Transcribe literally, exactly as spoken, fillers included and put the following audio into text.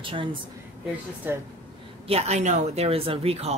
Returns. There's just a, yeah, I know there was a recall.